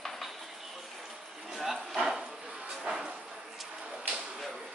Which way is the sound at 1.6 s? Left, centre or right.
Centre.